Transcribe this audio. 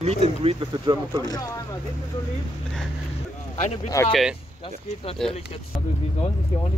Meet and greet with the German police. Eine Bitte. Okay. Das geht natürlich jetzt. Also Sie sollen sich hier auch nicht.